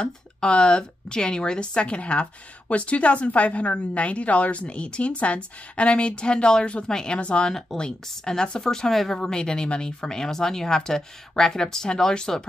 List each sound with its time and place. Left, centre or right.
0.0 s a woman's voice: centre